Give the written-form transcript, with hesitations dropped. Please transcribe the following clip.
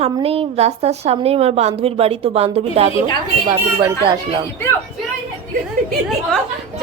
সামনেই, রাস্তার সামনেই আমার বান্ধবীর বাড়ি, তো বান্ধবী ডাকলো, তো বান্ধবীর বাড়িতে আসলাম।